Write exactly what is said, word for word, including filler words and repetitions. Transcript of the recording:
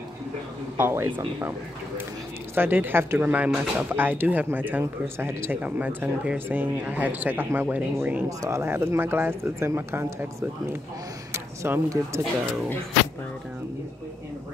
Always on the phone. So I did have to remind myself I do have my tongue pierced. I had to take out my tongue piercing. I had to take off my wedding ring. So all I have is my glasses and my contacts with me. So I'm good to go. But um,